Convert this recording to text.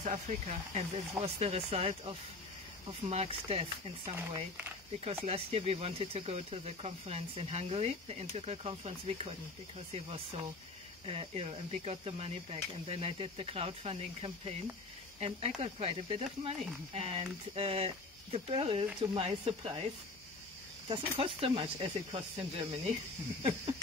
Africa, and it was the result of Mark's death in some way, because last year we wanted to go to the conference in Hungary, the Integral Conference. We couldn't because he was so ill, and we got the money back. And then I did the crowdfunding campaign, and I got quite a bit of money. And the burial, to my surprise, doesn't cost so much as it costs in Germany.